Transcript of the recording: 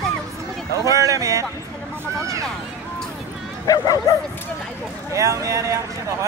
豆花儿两面，两面两斤豆花。